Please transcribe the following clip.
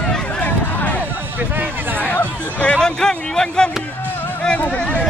欸，阮抗议，阮抗议。